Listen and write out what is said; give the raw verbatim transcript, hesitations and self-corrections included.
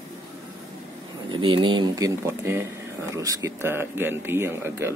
Jadi ini mungkin potnya harus kita ganti yang agak